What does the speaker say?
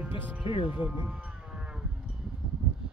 Disappears, isn't it?